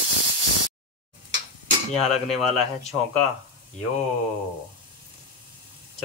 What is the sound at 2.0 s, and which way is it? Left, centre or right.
Speech, left.